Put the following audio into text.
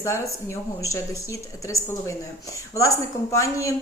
Зараз у нього вже дохід 3,5. Власник компанії.